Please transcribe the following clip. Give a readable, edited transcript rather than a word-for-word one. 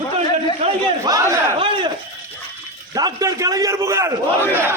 கலைஞர் doctor கலைஞர் புகழ்.